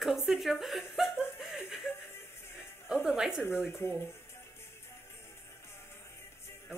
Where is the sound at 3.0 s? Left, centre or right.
Centre.